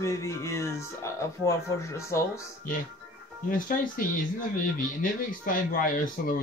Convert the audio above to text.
Movie is A Poor Unfortunate Souls. Yeah. You know, the strange thing is, in the movie, it never explained why Ursula